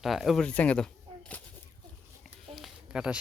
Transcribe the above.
উপরে চেঙ্গে দাও কাটা।